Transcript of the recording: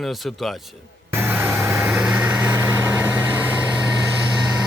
Ситуації.